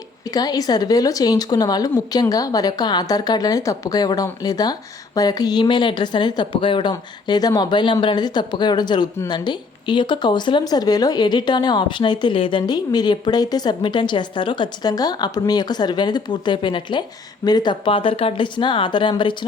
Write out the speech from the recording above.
ఇక ఈ సర్వేలో చేయించుకున్న వాళ్ళు ముఖ్యంగా వారి యొక్క ఆధార్ కార్డులు అనేది తప్పుగా ఇవ్వడం, లేదా వారి యొక్క ఈమెయిల్ అడ్రస్ అనేది తప్పుగా ఇవ్వడం, లేదా మొబైల్ నెంబర్ అనేది తప్పుగా ఇవ్వడం జరుగుతుందండి. ఈ యొక్క కౌశలం సర్వేలో ఎడిట్ అనే ఆప్షన్ అయితే లేదండి. మీరు ఎప్పుడైతే సబ్మిట్ అని చేస్తారో ఖచ్చితంగా అప్పుడు మీ యొక్క సర్వే అనేది పూర్తయిపోయినట్లే. మీరు తప్పు ఆధార్ కార్డులు ఇచ్చినా, ఆధార్ నెంబర్ ఇచ్చినా.